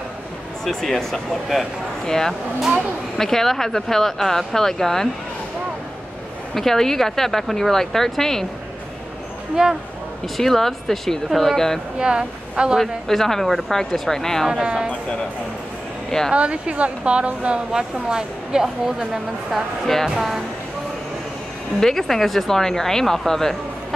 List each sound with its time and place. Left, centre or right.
0.7 s speech: centre
6.5 s speech: centre
9.6 s a woman's voice: centre
10.2 s speech: centre
12.0 s a woman's voice: centre
12.7 s speech: centre
14.5 s speech: centre
16.3 s speech: right
18.0 s a woman's voice: centre
21.7 s speech: centre